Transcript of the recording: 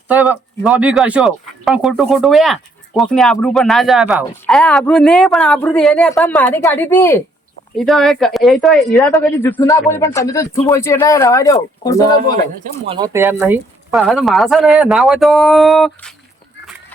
તો લોબી કરશો, પણ ખોટું ખોટું યા કોકની આબરૂ પર ના જાય ભાવ. અરે આબરૂ નહીં, પણ આબરૂ તો એને હતા મારી કાઢી હતી. એ તો હવે એ તો હીરા તો કદી જૂઠું ના બોલે, પણ તમે તો જૂઠું બોલશો એટલે રવા દો, ખોટું ના બોલે. છે મોનો તૈયાર નહીં, પણ હવે તો મારા છે ને ના હોય તો.